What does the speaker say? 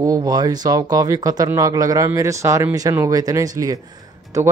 ओ भाई साहब काफ़ी खतरनाक लग रहा है, मेरे सारे मिशन हो गए थे ना इसलिए। तो।